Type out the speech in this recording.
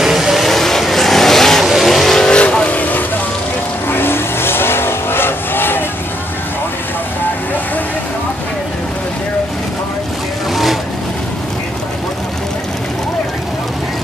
On his outside, Dawkins for the 02 car, Tanner Holland. Inside work. Larry.